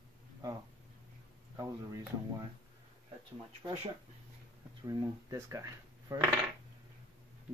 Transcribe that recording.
Oh, that was the reason why I had too much pressure. Let's remove this guy first.